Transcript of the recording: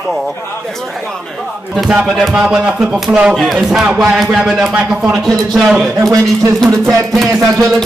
The top of the mind when I flip a flow. It's hot wire grabbing the microphone and kill it, Joe. And when he just do the tap dance, I drill it.